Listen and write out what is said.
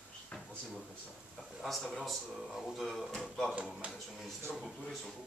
Sigur că sunt. Asta vreau să audă toată lumea. Deci Ministerul Culturii se ocupă.